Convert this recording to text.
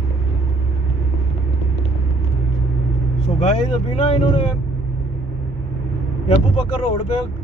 So guys अभी ना इन्होंने अबू बकर रोड पे।